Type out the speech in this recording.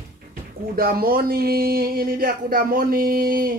Kuda Moni, ini dia kuda Moni.